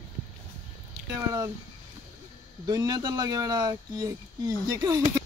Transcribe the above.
বেড়া দুনিয়াতে লাগে বেড়া কি কি।